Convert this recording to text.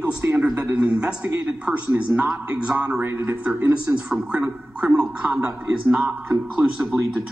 Standard that an investigated person is not exonerated if their innocence from criminal conduct is not conclusively determined.